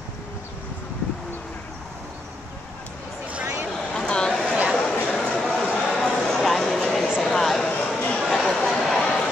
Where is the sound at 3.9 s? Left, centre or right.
Centre.